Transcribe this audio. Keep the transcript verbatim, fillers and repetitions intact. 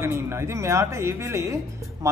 ඉන්නවා. ඉතින් මෙයාට ඒ වෙලේ.